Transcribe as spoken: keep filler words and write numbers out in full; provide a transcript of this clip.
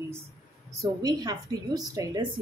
So we have to use stylus.